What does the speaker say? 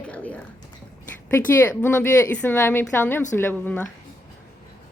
Alıyor. Peki buna bir isim vermeyi planlıyor musun Labubu'na?